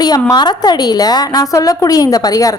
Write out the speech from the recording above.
மரத்தடியில நான் சொல்லக்கூடிய இந்த பரிகாரத்தை